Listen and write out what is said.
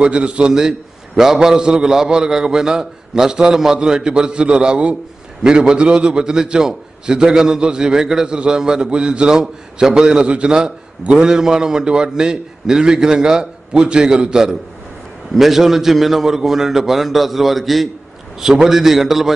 గోచరిస్తుంది. వ్యాపారస్తులకు లాభాలు కాకపోయినా నష్టాలు మాత్రం ఎట్టి పరిస్థితుల్లో రావు. మీరు ప్రతిరోజు ప్రతినిత్యం సిద్ధగంధంతో శ్రీ వెంకటేశ్వర స్వామి వారిని పూజించడం చెప్పదగిన సూచన. గృహ నిర్మాణం వంటి వాటిని నిర్విఘ్నంగా పూర్తి చేయగలుగుతారు. మేషం నుంచి మీనం వరకు ఉన్నటువంటి 12 రాసుల వారికి శుభతిథి గంటల.